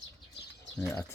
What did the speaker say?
네,